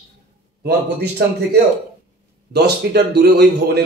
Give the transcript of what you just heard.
তোমার প্রতিষ্ঠান থেকে 10 মিটার দূরে ওই ভবনে।